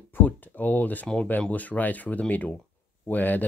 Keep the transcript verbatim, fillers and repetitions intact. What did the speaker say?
Put all the small bamboos right through the middle where the